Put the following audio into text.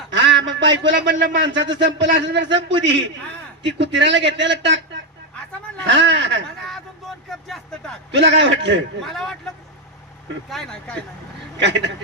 हा, मग बायकोला म्हणलं माणसाचं संपलं असलं तर संपू दे, ती कुत्र्याला घेतलेला टाक. असं म्हणला? हा. मला अजून 2 कप जास्त टाक. तुला काय वाटलं? मला वाटलं काय नाही, काय नाही. काय नाही.